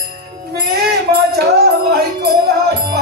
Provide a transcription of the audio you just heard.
मी माझ्या बायकोला.